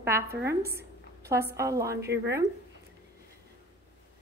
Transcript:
Bathrooms, plus a laundry room.